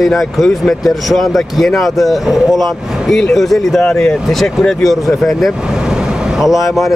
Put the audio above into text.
Köy Hizmetleri, şu andaki yeni adı olan İl Özel İdare'ye teşekkür ediyoruz efendim. Allah'a emanet.